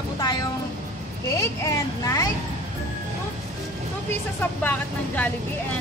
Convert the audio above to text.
Po tayong cake and Nike. Two pieces of bucket ng Jollibee and